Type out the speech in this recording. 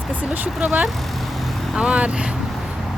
আজকে ছিল শুক্রবার, আমার।